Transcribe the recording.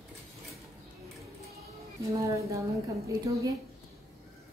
हमारा दामन कंप्लीट हो गया।